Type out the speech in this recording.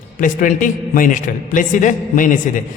Plus 20 minus 12, plus ಇದೆ, minus ಇದೆ.